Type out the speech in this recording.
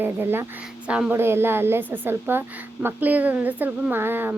ಅದೆಲ್ಲ ಸಾಂಬಾರು ಎಲ್ಲ ಅಲ್ಲೇ ಸ್ವಲ್ಪ ಮಕ್ಳಿರೋದ್ರಿಂದ ಸ್ವಲ್ಪ.